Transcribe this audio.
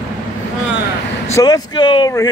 So let's go over here.